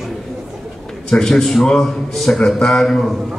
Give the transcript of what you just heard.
Certíssimo senhor secretário